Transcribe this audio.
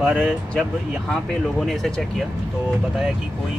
पर जब यहाँ पे लोगों ने इसे चेक किया तो बताया कि कोई